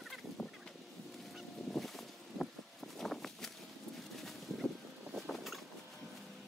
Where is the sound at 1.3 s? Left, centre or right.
Centre.